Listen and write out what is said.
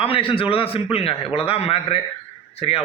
Nominations இவ்வளோ தான், சிம்பிளுங்க, இவ்வளோ தான் மேட்ரு, சரியா?